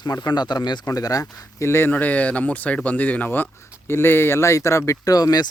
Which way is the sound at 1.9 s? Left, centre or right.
Centre.